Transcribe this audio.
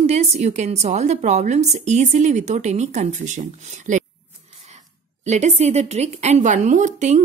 This you can solve the problems easily without any confusion. Let us see the trick. And one more thing,